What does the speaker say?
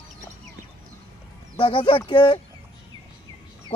দেখা যাক কে।